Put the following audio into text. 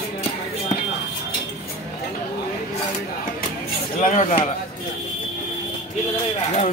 எல்லாமே வெட்டலாம்.